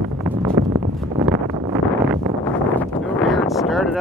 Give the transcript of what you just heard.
Over here and started